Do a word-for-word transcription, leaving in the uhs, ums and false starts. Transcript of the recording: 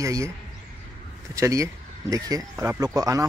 है ये। तो चलिए देखिए, और आप लोग को आना।